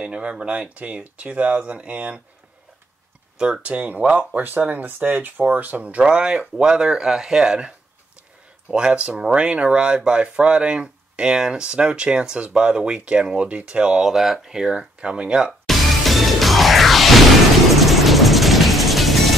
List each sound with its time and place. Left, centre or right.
0.0 s speech: right
3.6 s speech: right
6.0 s speech: centre
14.8 s speech: right
15.6 s music: centre